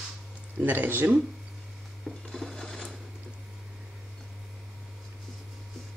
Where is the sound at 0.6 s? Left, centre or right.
Right.